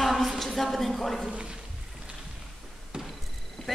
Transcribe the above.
Мисля, че Западен Холивуд.